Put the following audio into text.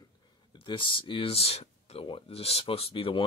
This is the one. This is supposed to be the one.